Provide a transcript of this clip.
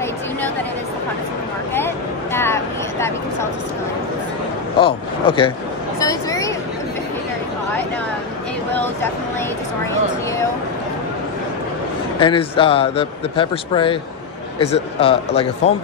I do know that it is the hottest on the market that we can sell to civilians. Oh, okay. So it's very, very, very hot. It will definitely disorient you. And is the pepper spray, is it like a foam?